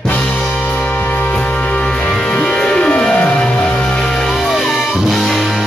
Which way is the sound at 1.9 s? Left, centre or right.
Centre.